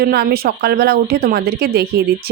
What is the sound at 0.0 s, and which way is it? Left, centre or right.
Speech, right.